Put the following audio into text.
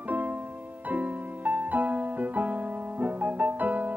(no speech)